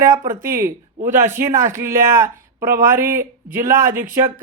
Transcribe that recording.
प्रती उदासीन असलेल्या प्रभारी जिल्हा अधीक्षक.